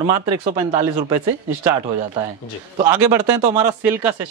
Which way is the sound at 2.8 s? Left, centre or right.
Centre.